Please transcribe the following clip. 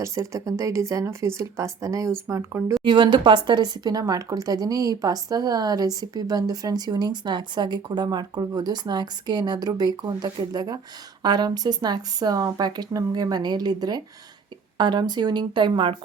ತರಿಸಿರ್ತಕ್ಕಂಥ ಈ design of ಫ್ಯೂಸಿಲ್ ಪಾಸ್ತಾನ use ಮಾಡಿಕೊಂಡು ಈ ಒಂದು ಪಾಸ್ತಾ ರೆಸಿಪಿನ ಮಾಡ್ಕೊಳ್ತಾ ಇದ್ದೀನಿ. ಈ ಪಾಸ್ತಾ ರೆಸಿಪಿ ಬಂದು friends, evening snacks ಆಗಿ ಕೂಡ ಮಾಡ್ಕೊಳ್ಬೋದು. ಸ್ನ್ಯಾಕ್ಸ್ಗೆ ಏನಾದರೂ ಬೇಕು ಅಂತ ಕೇಳಿದಾಗ ಆರಾಮ್ಸೆ ಸ್ನ್ಯಾಕ್ಸ್ ಪ್ಯಾಕೆಟ್ ನಮಗೆ ಮನೆಯಲ್ಲಿದ್ದರೆ ಆರಾಮ್ಸೆ ಈವ್ನಿಂಗ್ ಟೈಮ್.